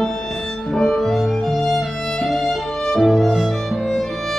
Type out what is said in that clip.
(no speech)